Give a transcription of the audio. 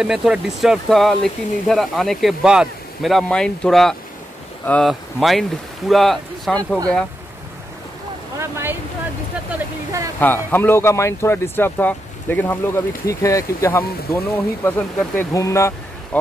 मैं थोड़ा डिस्टर्ब था, लेकिन इधर आने के बाद मेरा माइंड पूरा शांत हो गया। हमारा माइंड थोड़ा डिस्टर्ब था, लेकिन इधर हाँ, हम लोगों का माइंड थोड़ा डिस्टर्ब था, लेकिन हम लोग अभी ठीक है, क्योंकि हम दोनों ही पसंद करते हैं घूमना।